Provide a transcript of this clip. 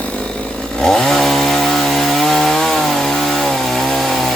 (no speech)